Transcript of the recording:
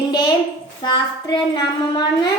ഇതിന്റെ ശാസ്ത്രീയ നാമമാണ്.